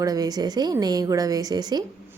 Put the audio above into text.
కూడా వేసేసి, నెయ్యి కూడా వేసేసి.